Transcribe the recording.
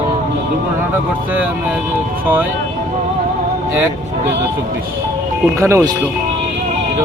দুর্ঘটনাটা ঘটছে আপনার 6/1/2024। কোনখানে হয়েছিল? এটা।